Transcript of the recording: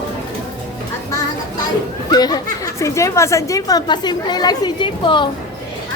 At mahanap tayo. Si Jay pa, sa Jay pa, pasimple lang si Jay po.